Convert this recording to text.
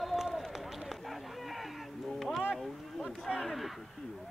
Ну, а у него какие?